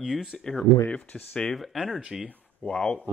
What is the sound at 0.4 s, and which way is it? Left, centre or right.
Speech, centre.